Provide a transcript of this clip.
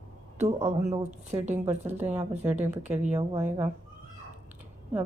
तो अब हम लोग सेटिंग पर चलते हैं। यहाँ पर सेटिंग पर क्या दिया हुआ आएगा, यहाँ।